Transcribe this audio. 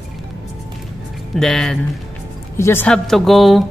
Then you just have to go